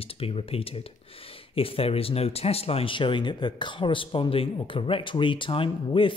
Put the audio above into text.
To be repeated. If there is no test line showing at the corresponding or correct read time with